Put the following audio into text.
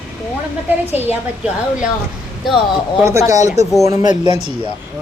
ഫോണുമ്പോ തന്നെ ചെയ്യാൻ പറ്റുമോ? അതല്ലോ ഇത്. ഇപ്പോഴത്തെ കാലത്ത് ഫോണുമ്മ എല്ലാം ചെയ്യാം.